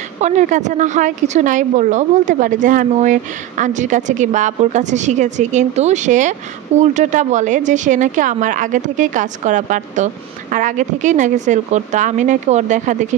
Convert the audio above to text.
অন্যের কাছে না হয় কিছু নাই বললেও বলতে পারে যে হ্যাঁ, আমি ওই আন্টির কাছে কিংবা আপুর কাছে শিখেছি, কিন্তু সে উল্টোটা বলে যে সে নাকি আমার আগে থেকেই কাজ করা পারতো আর আগে থেকেই নাকি সেল করতো, আমি নাকি ওর দেখা দেখি।